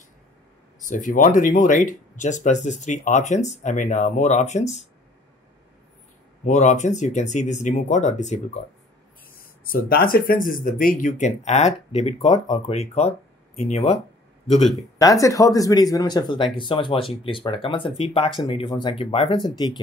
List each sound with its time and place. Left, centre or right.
0.8 s speech: left
6.4 s speech: left
9.7 s speech: left
15.0 s speech: centre